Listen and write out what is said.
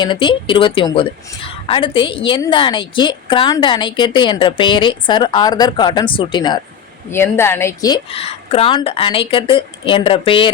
1829. அடுத்து எந்த அணைக்கு கிராண்ட் அணைக்கட்டு என்ற பெயரை sir Arthur cotton சூட்டினார்? எந்த அணைக்கு கிராண்ட் அணைக்கட்டு என்ற பெயரை